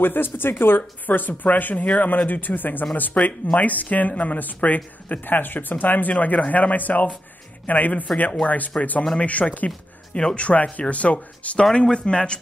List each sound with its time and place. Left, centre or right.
0.0 s speech: left
5.2 s speech: left; by 12.4 s centre